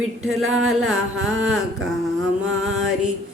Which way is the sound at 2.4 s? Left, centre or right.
Right.